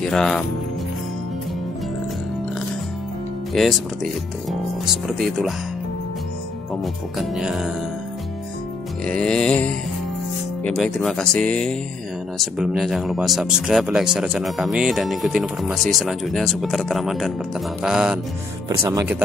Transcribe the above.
Siram. Nah, oke, seperti itu. Seperti itulah pemupukannya. Oke, baik, terima kasih. Nah, sebelumnya jangan lupa subscribe, like, share channel kami, dan ikuti informasi selanjutnya seputar tanaman dan peternakan. Bersama kita.